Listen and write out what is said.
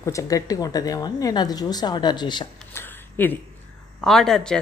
కొంచెం గట్టిగా ఉంటుందేమో అని నేను అది చూసి ఆర్డర్ చేశాను. ఇది ఆర్డర్.